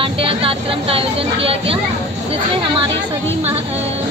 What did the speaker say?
डांडिया कार्यक्रम का आयोजन किया गया, जिसमें हमारे सभी।